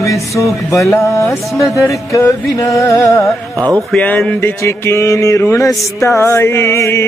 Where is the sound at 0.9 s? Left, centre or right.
Left.